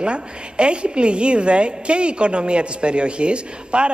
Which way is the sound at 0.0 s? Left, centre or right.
Right.